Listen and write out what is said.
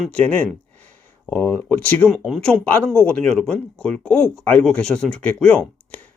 번째는 지금 엄청 빠른 거거든요, 여러분. 그걸 꼭 알고 계셨으면 좋겠고요.